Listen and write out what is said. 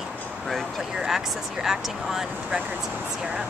Right. But you're acting on the records in CRM.